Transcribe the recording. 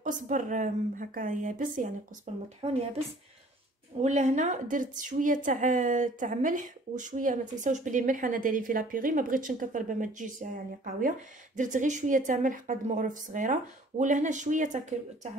قزبر هكا يابس، يعني قزبر مطحون يابس. ولا هنا درت شوية تاع ملح وشوية، ما تنساوش بلي الملح أنا دايرين في la purée، ما بغيتش نكثر باه ما تجيش يعني قوية، درت غير شوية تاع ملح قد مغرف صغيرة. ولا هنا شوية تاع.